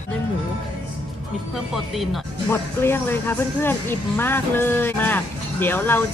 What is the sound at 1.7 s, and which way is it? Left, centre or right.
Speech, centre.